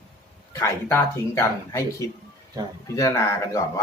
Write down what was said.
ขายกีตาร์ทิ้งกันให้คิด ใช่ พิจารณากันก่อนว่า